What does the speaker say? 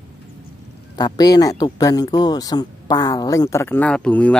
Tapi nek Tuban niku sing paling terkenal bumi.